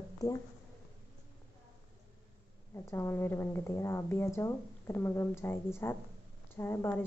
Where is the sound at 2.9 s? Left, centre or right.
Centre.